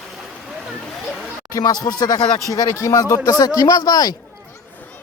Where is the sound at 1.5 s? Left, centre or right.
Left.